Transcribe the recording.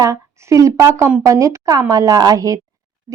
सिल्पा कंपनीत कामाला आहेत.